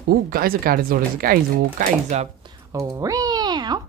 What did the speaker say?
Oh, guys, guys, guys, guys. Wow.